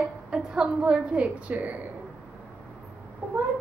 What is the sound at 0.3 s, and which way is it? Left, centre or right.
Speech, centre.